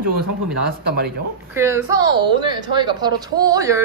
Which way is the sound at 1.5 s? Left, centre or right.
Centre.